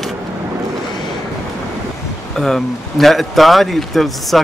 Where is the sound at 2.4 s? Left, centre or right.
Centre.